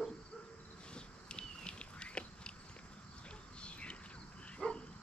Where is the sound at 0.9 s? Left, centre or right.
Centre.